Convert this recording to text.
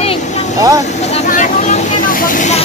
Ha?